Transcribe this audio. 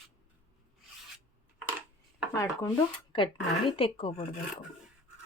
ಮಾಡಿಕೊಂಡು ಕಟ್ ಮಾಡಿ ತೆಕ್ಕೊಬಿಡಬೇಕು.